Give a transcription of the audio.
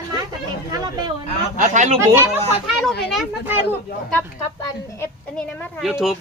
มากับเต็มคาราเบล เอาถ่ายรูปหมู มาขอถ่ายรูปเลยนะมาถ่ายรูปกับอันเอฟอันนี้นะมาถ่าย YouTube.